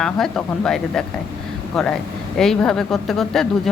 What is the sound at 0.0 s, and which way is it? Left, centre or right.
Speech, centre.